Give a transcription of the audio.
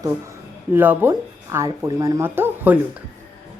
লবণ আর পরিমাণ মতো হলুদ।